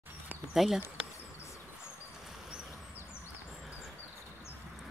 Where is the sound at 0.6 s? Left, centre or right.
Centre.